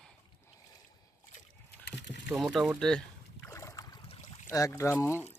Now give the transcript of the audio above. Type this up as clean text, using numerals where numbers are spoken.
তো মোটামুটি এক ড্রাম।